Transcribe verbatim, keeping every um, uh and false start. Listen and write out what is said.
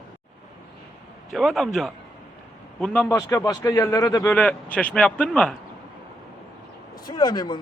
Cevat amca, bundan başka başka yerlere de böyle çeşme yaptın mı? Söylemeyeyim.